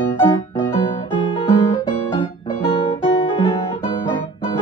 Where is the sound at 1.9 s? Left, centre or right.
Left.